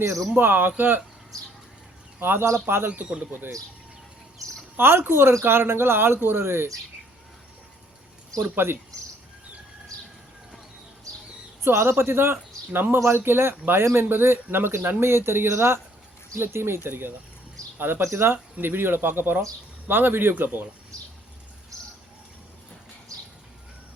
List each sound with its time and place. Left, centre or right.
0.3 s speech: right
2.2 s speech: right
2.9 s speech: right
4.8 s speech: right
8.5 s speech: right
11.6 s speech: right
15.0 s speech: right
17.7 s speech: right
18.6 s speech: right